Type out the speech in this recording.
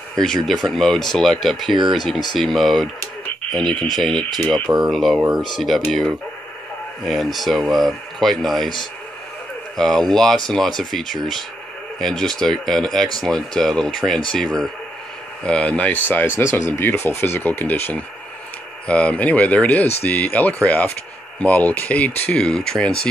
Here's your different mode select up here, as you can see, mode, and you can change it to upper, lower, CW, and so quite nice. Lots and lots of features, and just an excellent little transceiver. Nice size, and this one's in beautiful physical condition. Anyway, there it is, the Elecraft Model K2 transceiver.